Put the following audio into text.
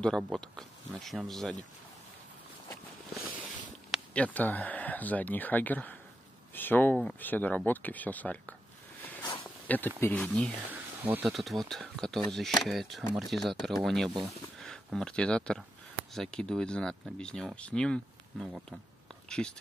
Доработок. Начнем сзади. Это задний хаггер. Все доработки, все с Алика. Это передний. Вот этот вот, который защищает амортизатор, его не было. Амортизатор закидывает знатно без него. С ним, ну вот он, как чистый.